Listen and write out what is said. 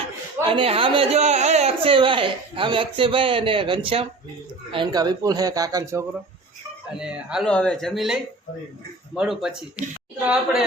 અને સામે જો એ અક્ષયભાઈ, સામે અક્ષયભાઈ અને ઘનશ્યામ, એનકા વિપુલ હે, કાકાનો છોકરો. અને હાલો હવે જમી લઈ, મળું પછી. મિત્રો, આપણે.